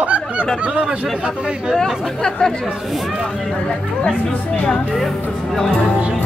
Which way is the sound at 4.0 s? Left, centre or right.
Left.